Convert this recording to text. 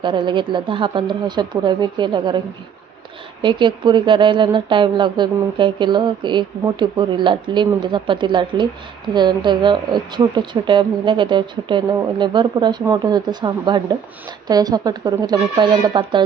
करायला घेतला. 10-15 अशा पुऱ्या मी केल्या, कारण की एक एक पुरी करायला ना टाईम लागतो. मग काय केलं, एक मोठी पुरी लाटली, म्हणजे चपाती लाटली. त्याच्यानंतर छोट्या छोट्या म्हणजे नाही का त्या छोट्या न भरपूर असं मोठं होतं भांडं, त्याला अशा कट करून घेतलं. मग पहिल्यांदा पातळ.